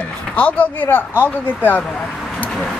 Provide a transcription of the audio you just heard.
I'll go get the other one. Okay.